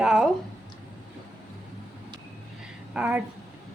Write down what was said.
লাউ আর।